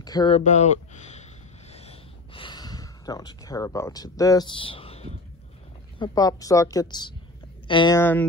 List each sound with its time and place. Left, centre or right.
0.0 s speech: centre
1.7 s a sound: centre
5.9 s speech: centre